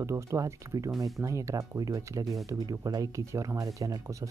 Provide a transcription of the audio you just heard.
तो दोस्तों आज की वीडियो में इतना ही। अगर आपको वीडियो अच्छी लगी हो तो वीडियो को लाइक कीजिए और हमारे चैनल को।